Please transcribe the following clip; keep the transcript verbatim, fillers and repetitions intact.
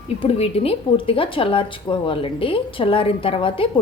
ఇప్పుడు వీటిని పూర్తిగా చల్లార్చుకోవాలండి. చల్లారిన తర్వాతే.